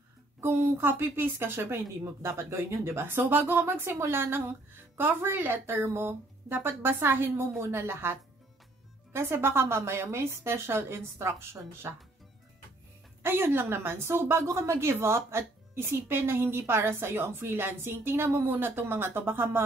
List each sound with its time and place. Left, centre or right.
0.4 s a woman's voice: right
13.2 s a woman's voice: right